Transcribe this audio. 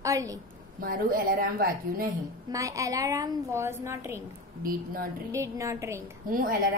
Early. મારું alarm વાગ્યું નહીં. My alarm was not ring. Did not ring. Did not ring. હું alarm.